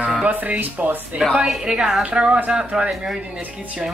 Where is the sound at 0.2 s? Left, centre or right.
Right.